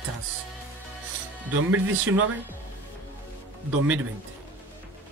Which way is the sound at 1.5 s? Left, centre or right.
Right.